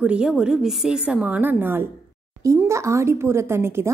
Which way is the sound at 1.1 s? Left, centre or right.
Right.